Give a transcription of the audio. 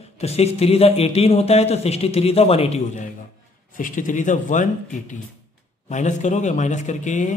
तो 6 3 ज़ा 18 होता है, तो 63 ज़ा 180 हो जाएगा, 63 ज़ा 180। माइनस करोगे, माइनस करके।